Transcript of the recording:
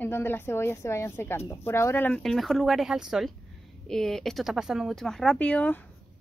En donde las cebollas se vayan secando. Por ahora el mejor lugar es al sol. Esto está pasando mucho más rápido.